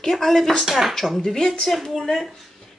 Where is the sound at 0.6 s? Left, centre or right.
Centre.